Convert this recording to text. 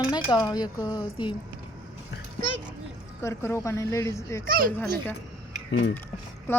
नाही का एक ती कर्करोगाने लेडीज एक्सपायर झाल्या त्या.